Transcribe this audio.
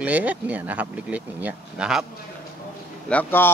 ล็กๆเนี่ยนะครับ เล็กๆอย่างเงี้ยนะครับ แล้วก็